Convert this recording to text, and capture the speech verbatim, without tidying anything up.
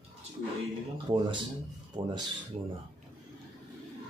Si U A lang. Punas. Punas muna.